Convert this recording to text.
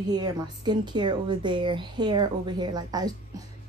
Here, my skincare over there, hair over here. Like I